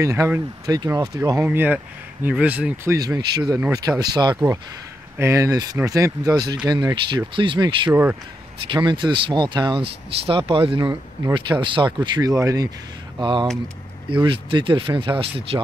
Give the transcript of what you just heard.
And haven't taken off to go home yet and you're visiting, please make sure that North Catasauqua, and if Northampton does it again next year, please make sure to come into the small towns, stop by the North Catasauqua tree lighting. They did a fantastic job.